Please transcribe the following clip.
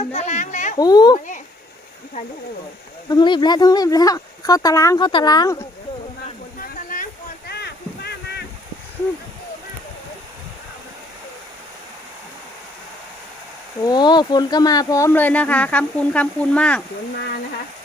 ตารางแล้ว โอ้ ต้องรีบแล้วต้องรีบแล้ว เข้าตารางเข้าตาราง ตารางก่อนจ้าคุณป้ามา โอ้ฝนก็มาพร้อมเลยนะคะคำคุณคำคุณมาก สวนมานะคะ